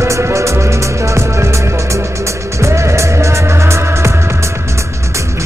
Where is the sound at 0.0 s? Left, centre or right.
Right.